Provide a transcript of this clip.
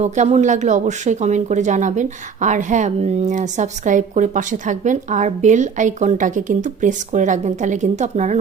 কেমন লাগলো অবশ্যই কমেন্ট করে জানাবেন। আর হ্যাঁ, সাবস্ক্রাইব করে পাশে থাকবেন, আর বেল আইকনটাকে কিন্তু প্রেস করে রাখবেন, তাহলে কিন্তু আপনারা।